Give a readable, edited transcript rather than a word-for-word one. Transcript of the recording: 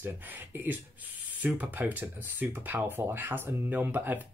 It is super potent and super powerful and has a number of